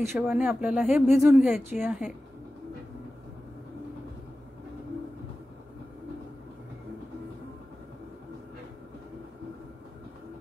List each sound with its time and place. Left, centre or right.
0.1 s a woman's voice: centre